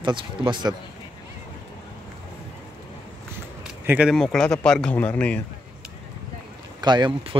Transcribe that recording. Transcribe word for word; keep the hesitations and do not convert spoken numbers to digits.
आताच फक्त बसतात. हे कधी मोकळा आता पार्क घावणार नाही आहे, कायम.